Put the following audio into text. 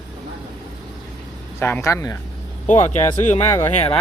สามคันเนี่ย เพราะว่าแกซื้อมาก็แห่